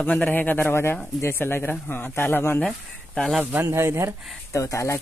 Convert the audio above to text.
बंद रहेगा दरवाजा जैसा लग रहा। हाँ ताला बंद है, ताला बंद है इधर, तो ताला।